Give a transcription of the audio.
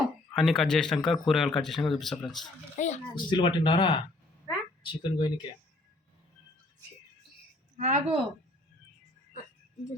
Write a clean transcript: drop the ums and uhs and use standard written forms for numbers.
అన్ని కట్ చేసినాక, కూరగాయలు కట్ చేసినాక చూపిస్తా ఫ్రెండ్స్. కుస్తీలు పట్టినారా చికెన్ కోయనికే? ఆగు.